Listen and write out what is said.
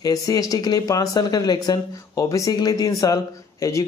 SC ST के लिए 5 साल का रिलैक्सेशन, OBC के लिए 3 साल।